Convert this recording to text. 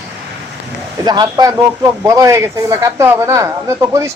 এই যে হাত পায়ে নখ টোক বড় হয়ে গেছে, এগুলো কাটতে হবে না? আপনি তো পরিষ্কার।